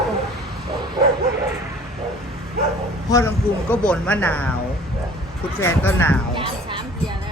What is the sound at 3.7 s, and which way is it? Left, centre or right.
Speech, centre.